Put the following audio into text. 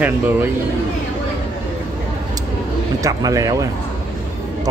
รนเบอรี่ มันกลับมาแล้วอ่ะ